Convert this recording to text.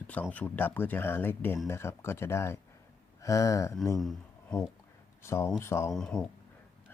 12 สูตรดับเพื่อจะหาเลขเด่นนะครับ ก็จะได้ 5 1 6 2 2 6